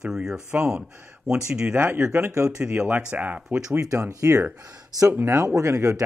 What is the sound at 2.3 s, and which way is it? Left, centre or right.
Speech, right.